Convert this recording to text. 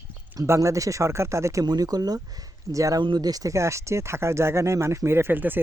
বাংলাদেশের সরকার তাদেরকে মনে করলো যারা অন্য দেশ থেকে আসছে, থাকার জায়গা নেই, মানুষ মেরে ফেলতেছে।